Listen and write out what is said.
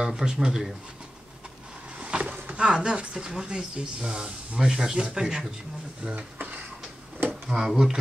Посмотри. А, да, кстати, можно и здесь. Да, мы сейчас Здесь напишем. Помягче, может быть. Да. А, вот.